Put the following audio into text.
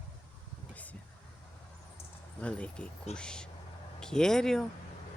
Ось він. Великий кущ Керіо.